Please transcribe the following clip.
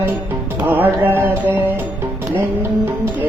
வாழாத நெஞ்சே.